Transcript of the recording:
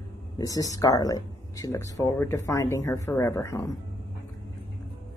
This is Scarlet. She looks forward to finding her forever home.